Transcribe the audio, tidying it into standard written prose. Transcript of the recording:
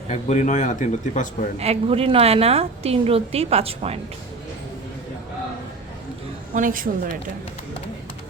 1 ভরি 9 আনা 3 রত্তি 5 পয়েন্ট। 1 ভরি 9 আনা 3 রত্তি 5 পয়েন্ট। অনেক সুন্দর এটা।